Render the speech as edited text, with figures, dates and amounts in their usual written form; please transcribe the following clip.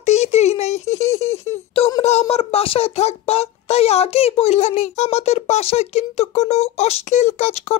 দেই নাই। তোমরা আমার বাসায় থাকবা তাই আগেই বইলানি, আমাদের বাসায় কিন্তু কোনো অশ্লীল কাজ করা।